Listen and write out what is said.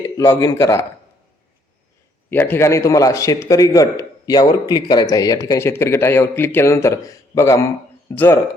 Log in करा. या ठिकाणी तुम्हाला शेतकरी गट यावर क्लिक करायचं आहे. या ठिकाणी शेतकरी गट आहे, यावर क्लिक केल्यानंतर बघा, जर